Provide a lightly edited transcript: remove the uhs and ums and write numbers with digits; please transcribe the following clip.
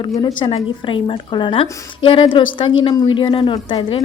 ಚೆನ್ನಾಗಿ ಫ್ರೈ ಮಾಡ್ಕೊಳ್ಳೋಣ. ಯಾರಾದರೂ ಹೊಸದಾಗಿ ನಮ್ಮ ವಿಡಿಯೋನ ನೋಡ್ತಾ ಇದ್ದರೆ.